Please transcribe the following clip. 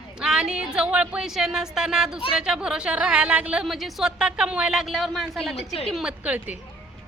आणि जवळ पैसे नसताना दुसऱ्याच्या भरोश्यावर राहायला लागलं म्हणजे स्वतः कमवायला लागल्यावर माणसाला त्याची किंमत कळते.